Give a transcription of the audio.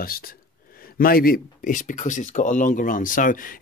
Maybe it's because it's got a longer run. So